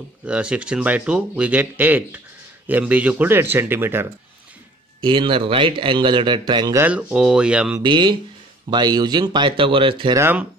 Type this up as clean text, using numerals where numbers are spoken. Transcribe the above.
16 by 2, we get 8. MB is equal to 8 centimeter. In right angled triangle OMB, by using Pythagoras theorem,